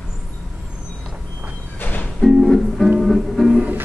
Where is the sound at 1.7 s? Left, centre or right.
Left.